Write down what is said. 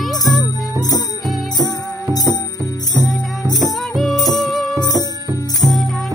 हांजों।